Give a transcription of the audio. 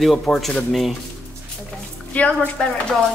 Do a portrait of me. Okay. Dion's much better at drawing.